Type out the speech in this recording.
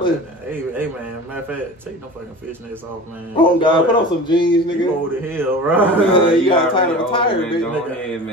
Hey, man, matter of fact, take no fucking fishnets off, man. Oh, God, put on some jeans, nigga. You old as hell, bro. You got time to retire, man. Go ahead, man.